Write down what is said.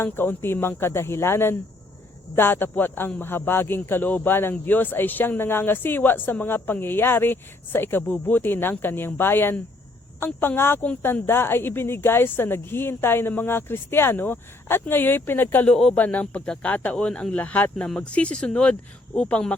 Kaunti mang kadahilanan. Datapwat ang mahabaging kalooban ng Diyos ay siyang nangangasiwa sa mga pangyayari sa ikabubuti ng kaniyang bayan. Ang pangakong tanda ay ibinigay sa naghihintay ng mga Kristiyano at ngayon pinagkalooban ng pagkakataon ang lahat na magsisisunod upang